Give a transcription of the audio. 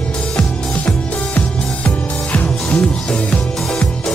House music.